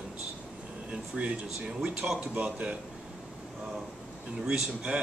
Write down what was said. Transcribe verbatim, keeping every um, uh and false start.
In free agency. And we talked about that uh, in the recent past.